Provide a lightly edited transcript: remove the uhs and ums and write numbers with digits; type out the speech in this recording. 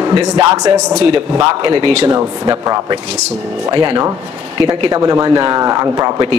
This is the access to the back elevation of the property. So, ayan, no? Kitang-kita mo naman na ang property.